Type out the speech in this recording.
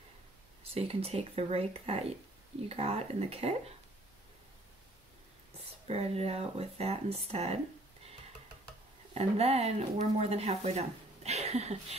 So you can take the rake that you got in the kit, spread it out with that instead. And then we're more than halfway done.